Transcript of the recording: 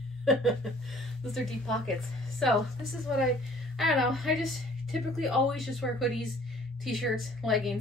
Those are deep pockets. So this is what I don't know, I just typically always just wear hoodies, t-shirts, leggings.